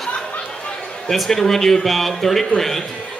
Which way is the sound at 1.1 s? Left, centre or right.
Centre.